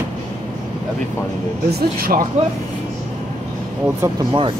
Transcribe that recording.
That'd be funny, dude. Is this chocolate? Well, it's up to Mark.